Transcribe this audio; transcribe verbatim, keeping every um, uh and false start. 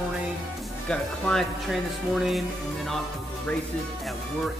Morning. Got a client to train this morning, and then off to the races at work.